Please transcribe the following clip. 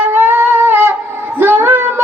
है। जुल्म।